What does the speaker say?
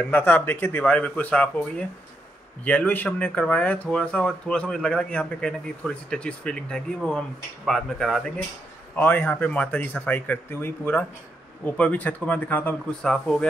गंदा था, आप देखिए दीवारें बिल्कुल साफ़ हो गई है। येलोइश हमने करवाया है थोड़ा सा, और थोड़ा सा मुझे लग रहा है कि यहाँ पे कहीं ना कहीं थोड़ी सी टचेस फीलिंग रहेगी, वो हम बाद में करा देंगे। और यहाँ पे माता जी सफाई करते हुए पूरा ऊपर भी छत को मैं दिखाता हूँ बिल्कुल साफ़ हो गया।